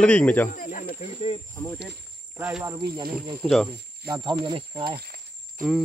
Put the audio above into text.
ល្វីងមិនចុះ នេះមកធ្វើទៀត មួយទៀតផ្លែអត់វិញអានេះ ចុះ ដើមធំយ៉ាងនេះឆ្ងាយ។